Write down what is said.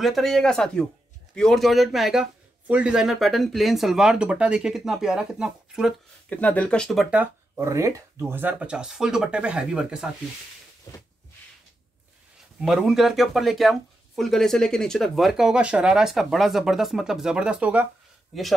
लेते रहिएगा साथियों, प्योर जॉर्जेट में आएगा, full designer pattern, plain salwar, dupatta देखिए कितना प्यारा, कितना खूबसूरत, कितना दिलकश दुपट्टा, और रेट 2050। फुल दुपट्टे पे हैवी वर्क के साथियों। मरून कलर के ऊपर लेके आऊं, फुल गले से लेके नीचे तक वर्क होगा। शरारा इसका बड़ा जबरदस्त, मतलब जबरदस्त होगा। ये।